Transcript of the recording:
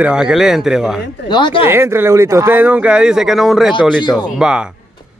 Va, que le entre, va. Entre, Julito. Usted nunca dice que no es un reto, Julito. Va.